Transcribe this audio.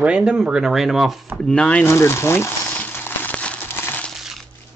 Random. We're going to random off 900 points.